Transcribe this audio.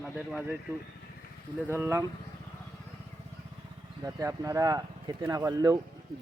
আপনাদের মাঝে একটু তুলে ধরলাম, যাতে আপনারা খেতে না পারলেও।